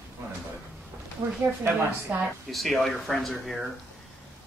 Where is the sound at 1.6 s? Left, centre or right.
Right.